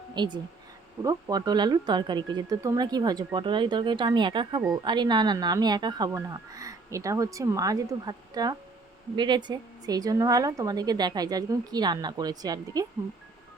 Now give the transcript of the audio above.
এই যে পুরো পটল আলুর তরকারি করেছে। তো তোমরা কী ভাবছো পটল আলুর তরকারিটা আমি একা খাবো? আরে না না না, আমি একা খাবো না। এটা হচ্ছে মা যেহেতু ভাতটা বেড়েছে সেই জন্য ভাবলাম তোমাদেরকে দেখাই যে আজকে আমি কী রান্না করেছি। একদিকে।